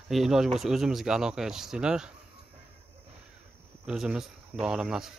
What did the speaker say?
Agar iloji bo'lsa, o'zimizga aloqaga chiqsanglar, o'zimiz, xudo xohlasa, nasib.